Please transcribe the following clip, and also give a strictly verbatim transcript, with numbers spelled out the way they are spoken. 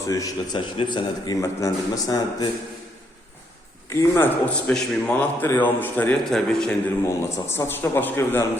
Suyu işığı çəkilib, sənəd qiymətləndirmə sənədidir. Qiymət otuz beş min manatdır. Real müştəriyə təbii ki, endirim olunacaq. Satışda başqa evlərimiz.